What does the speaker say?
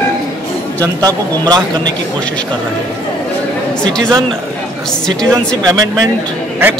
जनता को गुमराह करने की कोशिश कर रहे हैं। Citizenship amendment act.